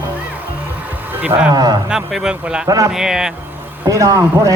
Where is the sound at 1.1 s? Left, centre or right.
Right.